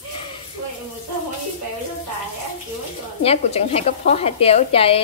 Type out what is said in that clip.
Nhá, kuv tseem hais koj phob hais tias ua cas.